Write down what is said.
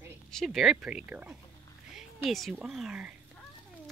She's a very pretty girl. Yes, you are.